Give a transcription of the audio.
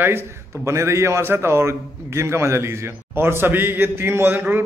Guys. तो बने रहिए हमारे साथ और गेम का मजा लीजिए। और सभी ये 3 बॉल हैं टोटल।